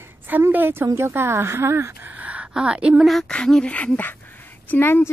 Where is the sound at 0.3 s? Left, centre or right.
Right.